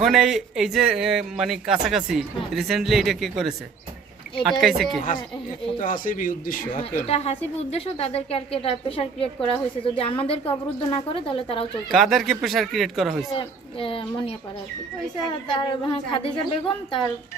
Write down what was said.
এখন এই যে মানে কাছাকাছি রিসেন্টলি এটা কে করেছে, আটকাইছে কে? একমাত্র হাসিবই উদ্দেশ্য, আর কেউ না। এটা হাসিব উদ্দেশ্য, তাদেরকে আর কি এটা প্রেশার ক্রিয়েট করা হয়েছে। যদি আমাদেরকে অবরুদ্ধ না করে তাহলে তারাও চলতে। কাদেরকে প্রেসার ক্রিয়েট করা হয়েছে? মনিয়াপাড়া আর কি হয়েছে। তার খাদিজা বেগম তার।